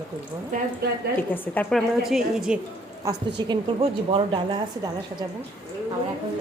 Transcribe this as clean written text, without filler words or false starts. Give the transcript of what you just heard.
করবো, ঠিক আছে। তারপর আমরা হচ্ছে এই যে আস্ত চিকেন করবো, যে বড় ডালা আছে ডালা সাজাবো। আমরা এখন।